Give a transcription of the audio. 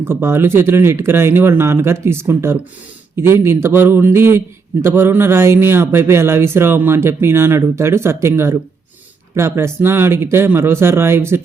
ఇంకా బాలు చేతిలోని ఇటుక రాయిని వాళ్ళ నాన్నగారు తీసుకుంటారు. ఇదేంటి ఇంత బరువు ఉంది, ఇంత బరువున్న రాయిని ఆ అబ్బాయిపై ఎలా విసిరావమ్మా అని చెప్పి మీనాని అడుగుతాడు సత్యం గారు. ఇప్పుడు ఆ ప్రశ్న అడిగితే మరోసారి రాయి విసిరి.